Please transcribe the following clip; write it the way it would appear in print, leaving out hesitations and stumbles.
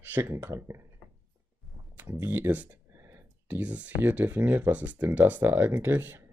schicken könnten. Wie ist dieses hier definiert? Was ist denn das da eigentlich?